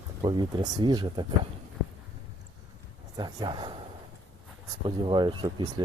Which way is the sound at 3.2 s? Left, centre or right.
Centre.